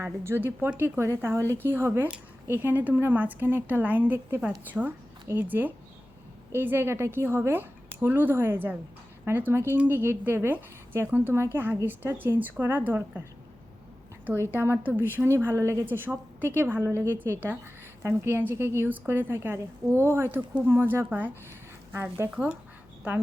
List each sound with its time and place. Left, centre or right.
0.0 s a woman's voice: right
14.5 s speech: right
15.9 s a woman's voice: right